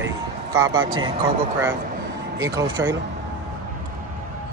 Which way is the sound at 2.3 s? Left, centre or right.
Centre.